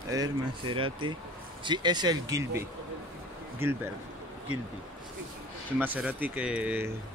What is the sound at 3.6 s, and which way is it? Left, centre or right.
Speech, centre.